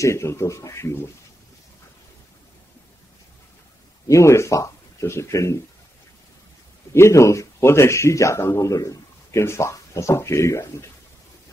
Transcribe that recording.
这种都是虚伪。因为法就是真理。一种活在虚假当中的人，跟法他是绝缘的。